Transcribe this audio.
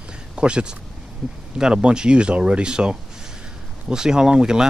Of course, it's got a bunch used already, so we'll see how long we can last.